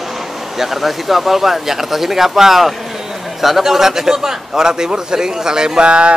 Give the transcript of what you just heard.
Jakarta situ apal, Pak. Jakarta sini kapal. Sana pusat Orang timur, Pak. Orang timur sering ke Salemba.